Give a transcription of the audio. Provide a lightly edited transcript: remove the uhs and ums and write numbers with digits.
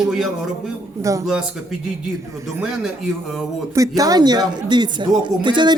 Я робив, будь ласка, підійдіть до мене і от, Питання, я вам дам дивіться, документи. Тетяна.